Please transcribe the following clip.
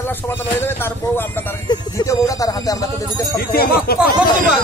সমাধান হয়ে যাবে। তার বউ আমরা তার দ্বিতীয় বউটা তার হাতে আমরা তুলে দিতে সক্ষম।